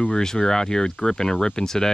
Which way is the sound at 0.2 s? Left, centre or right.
Centre.